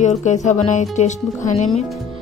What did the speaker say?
और कैसा बना है टेस्ट में खाने में।